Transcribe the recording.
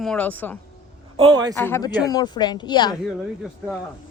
More also. Oh, I see. I have two more friend. Yeah. Yeah, here, let me just.